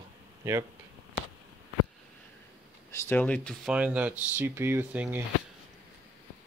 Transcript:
Yep. Still need to find that CPU thingy.